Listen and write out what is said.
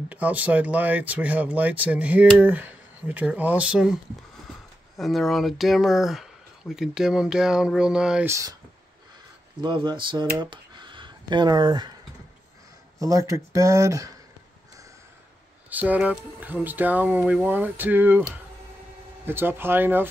Outside lights, we have lights in here, which are awesome. And they're on a dimmer. We can dim them down real nice. Love that setup. And our electric bed setup comes down when we want it to. It's up high enough.